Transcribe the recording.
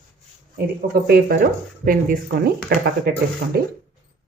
ఇది ఒక paper pen తీసుకొని ఇక్కడ పక్క పెట్టేసుకోండి.